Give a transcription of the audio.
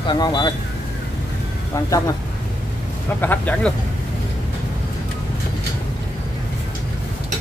Là ngon bạn ơi. Vàng trong này rất là hấp dẫn luôn.